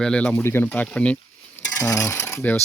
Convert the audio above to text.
வேலையெல்லாம் முடிக்கணும், பேக் பண்ணி. தேவ.